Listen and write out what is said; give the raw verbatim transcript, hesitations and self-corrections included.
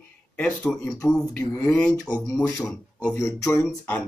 Helps to improve the range of motion of your joints and.